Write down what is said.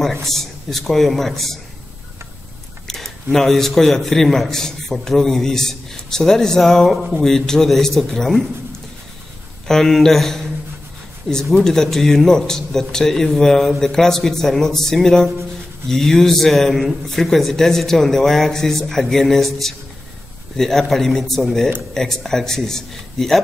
Marks. You score your marks. Now you score your 3 marks for drawing this. So that is how we draw the histogram. And it's good that you note that if the class widths are not similar, you use frequency density on the y-axis against the upper limits on the x-axis. The